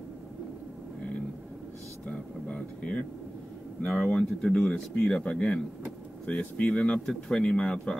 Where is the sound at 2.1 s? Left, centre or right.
Centre.